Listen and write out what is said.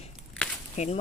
เห็น